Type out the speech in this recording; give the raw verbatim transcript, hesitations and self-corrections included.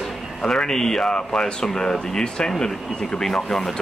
Are there any uh, players from the, the youth team that you think will be knocking on the door?